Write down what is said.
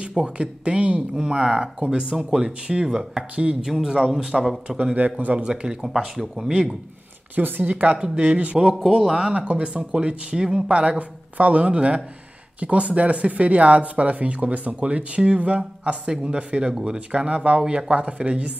Porque tem uma convenção coletiva aqui de um dos alunos, estava trocando ideia com os alunos aqui, ele compartilhou comigo, que o sindicato deles colocou lá na convenção coletiva um parágrafo falando, né, que considera-se feriados para fins de convenção coletiva a segunda-feira gorda de carnaval e a quarta-feira de